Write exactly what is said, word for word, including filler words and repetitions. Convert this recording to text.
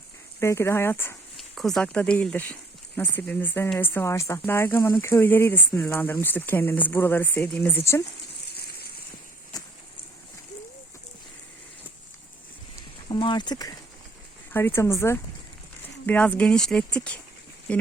Belki de hayat Kozak'ta değildir. Nasibimizde neresi varsa. Bergama'nın köyleriyle sınırlandırmıştık kendimiz buraları sevdiğimiz için. Ama artık haritamızı biraz genişlettik.